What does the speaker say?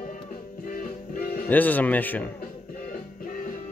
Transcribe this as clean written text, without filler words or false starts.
This is a mission.